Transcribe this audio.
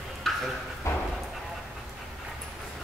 Sit.